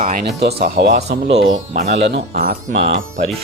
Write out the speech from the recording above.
ఆయనతో సహవాసంలో మనలను ఆత్మ.